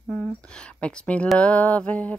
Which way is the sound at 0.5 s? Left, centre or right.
Centre.